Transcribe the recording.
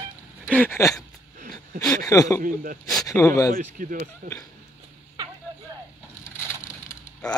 Minden. Ó, is kidőlt.